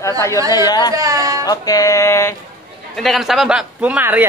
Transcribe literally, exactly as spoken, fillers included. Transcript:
Sayurnya ya. Oke. Ini dengan siapa, Mbak? Bu Mari ya?